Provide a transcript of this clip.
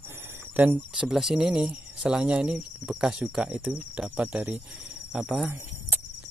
Dan sebelah sini nih selangnya ini bekas juga, itu dapat dari apa?